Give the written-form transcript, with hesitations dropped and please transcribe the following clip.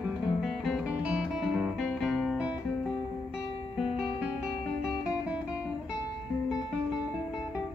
(no speech)